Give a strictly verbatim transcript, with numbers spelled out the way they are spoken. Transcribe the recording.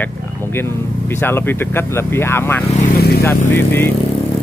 Mungkin bisa lebih dekat, lebih aman, itu bisa beli di.